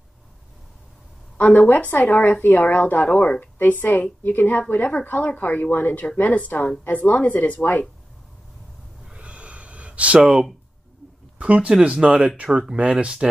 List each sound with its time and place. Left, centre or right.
1.4 s speech: left
9.0 s gasp: right
10.2 s speech: centre
11.3 s speech: right